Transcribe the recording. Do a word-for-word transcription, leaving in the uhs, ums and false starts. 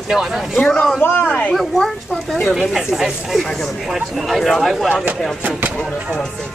No, I'm not. You're not. Why? We're worried about that. Here, let me see this. I, I gotta watch. I know, I was. I'll get down. I want to see.